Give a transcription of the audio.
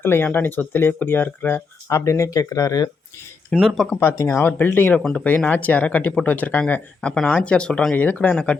ஏன்டா நீ சொத்துலேயே குறியாக இருக்கிற அப்படின்னு கேட்குறாரு. இன்னொரு பக்கம் பார்த்தீங்கன்னா ஒரு பில்டிங்கில் கொண்டு போய் நாச்சியாரை கட்டி போட்டு வச்சுருக்காங்க. அப்போ நாச்சியார் சொல்கிறாங்க, எதுக்குடா என்னை கட்டி